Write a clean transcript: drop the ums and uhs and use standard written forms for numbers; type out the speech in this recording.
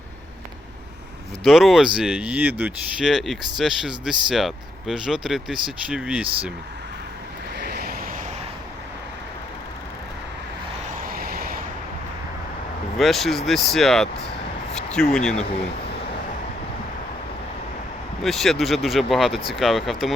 В дорозі їдуть ще XC60, Peugeot 3008. V60 в тюнінгу. Ну, ще дуже-дуже багато цікавих автомобілів.